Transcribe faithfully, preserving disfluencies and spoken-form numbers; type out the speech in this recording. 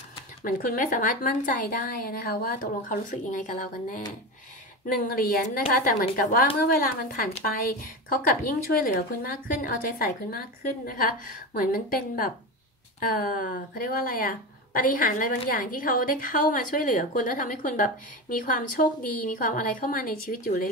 เหมือนคุณไม่สามารถมั่นใจได้นะคะ ว่าตกลงเขารู้สึกยังไงกับเรากันแน่ หนึ่งเหรียญนะคะ แต่เหมือนกับว่าเมื่อเวลามันผ่านไป เขากลับยิ่งช่วยเหลือคุณมากขึ้น เอาใจใส่คุณมากขึ้นนะคะ เหมือนมันเป็นแบบ เออเขาเรียกว่าอะไรอะปาฏิหาริย์อะไรบางอย่างที่เขาได้เข้ามาช่วยเหลือคุณแล้วทำให้คุณแบบมีความโชคดี มีความอะไรเข้ามาในชีวิตอยู่เ